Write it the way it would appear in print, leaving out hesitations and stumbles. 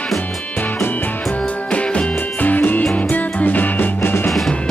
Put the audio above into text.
Sweet nothing.